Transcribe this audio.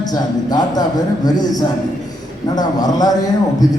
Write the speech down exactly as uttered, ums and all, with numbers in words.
சாமி, தாத்தா பேர் பெரியசாமி. என்னடா வரலாறையே ஒப்பிக்கிற.